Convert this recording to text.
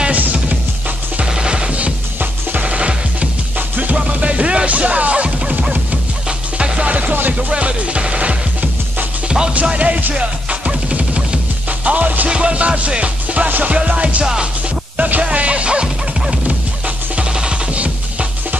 The drum and bass specialist. Outside the tonic, the remedy. Outside Adrian. All Chigwell Massive. Flash up your lighter. Okay.